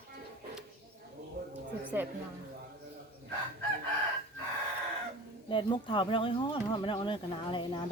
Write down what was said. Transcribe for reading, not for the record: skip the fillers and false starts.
แซ่บๆพี่น้อง แดดมุกเถาพี่น้องไอ้ฮ้อนฮ้อนพี่น้องเอาเนยกันหนาอะไรนะ